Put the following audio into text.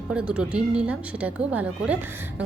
পরে দুটো ডিম নিলাম, সেটাকেও ভালো করে।